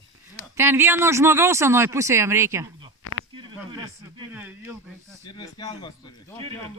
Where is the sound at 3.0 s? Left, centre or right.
Left.